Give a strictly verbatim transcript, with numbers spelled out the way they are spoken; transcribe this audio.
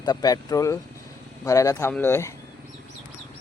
आता पेट्रोल भरायला थांबलो आहे.